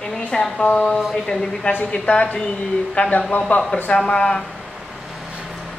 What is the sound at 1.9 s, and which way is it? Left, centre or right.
A woman's voice, left.